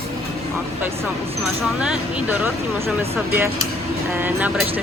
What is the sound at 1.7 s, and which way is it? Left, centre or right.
Speech, centre.